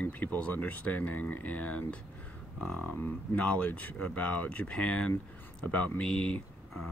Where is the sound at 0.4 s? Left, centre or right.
Left.